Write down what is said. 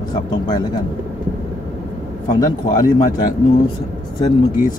ขับตรงไปแล้วกัน ฝั่งด้านขวานี่มาจากนู้นเส้นเมื่อกี้